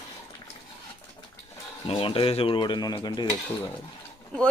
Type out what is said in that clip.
నువ్వు వంట చేసేప్పుడు పడే నూనె కంటే ఇది ఎక్కువ కాదు.